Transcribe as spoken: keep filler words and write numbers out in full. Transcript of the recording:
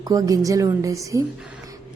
ఎక్కువ గింజలు ఉండేసి.